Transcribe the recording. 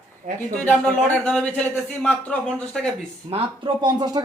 কিন্তু এটা আমরা লটের দামে বেচে লেতেছি মাত্র 50 টাকা পিস। মাত্র 50 টাকা।